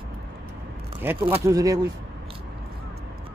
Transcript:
개똥 같은 소리 하고 있어.